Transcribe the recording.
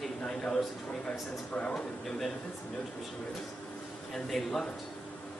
Paid $9.25 per hour with no benefits and no tuition waivers, and they love it.